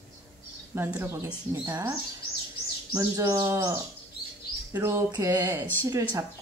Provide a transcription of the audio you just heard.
만들어 보겠습니다. 먼저 이렇게 실을 잡고.